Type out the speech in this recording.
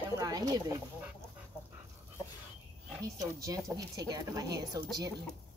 Right here, baby. He's so gentle. He take it out of my hand so gently.